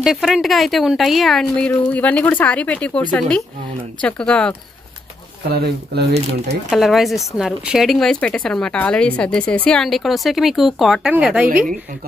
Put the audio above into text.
Different గా అయితే ఉంటాయి. అండ్ మీరు ఇవన్నీ కూడా శారీ పెట్టికోట్స్ అండి. చక్కగా కలర్ వైజ్ ఉంటాయి. కలర్ వైజ్ ఇస్తున్నారు, షేడింగ్ వైజ్ పెట్టేశారు అనమాట ఆల్రెడీ సర్దేసేసి. అండ్ ఇక్కడ వచ్చేసి మీకు కాటన్ కదా ఇవి?